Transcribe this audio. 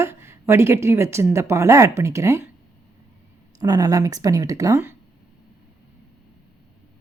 வடிகட்டி வச்சிருந்த பாலை ஆட் பண்ணிக்கிறேன். நான் நல்லா மிக்ஸ் பண்ணி விட்டுக்கலாம்.